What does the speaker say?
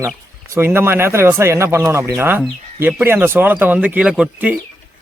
so இந்த மாதிரி நேரத்தில் விவசாயி என்ன பண்ணணும் அப்படின்னா, எப்படி அந்த சோளத்தை வந்து கீழே கொட்டி